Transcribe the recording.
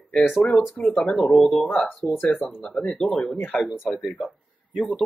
それを作るための労働が総生産の中にどのように配分されているかということ。